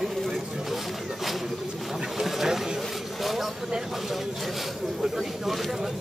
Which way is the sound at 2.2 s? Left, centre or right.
Centre.